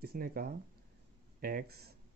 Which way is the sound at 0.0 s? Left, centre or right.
Right.